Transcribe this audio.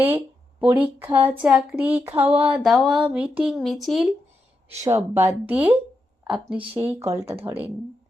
পরীক্ষা, চাকরি, খাওয়া দাওয়া, মিটিং মিছিল সব বাদ দিয়ে আপনি সেই কলটা ধরেন।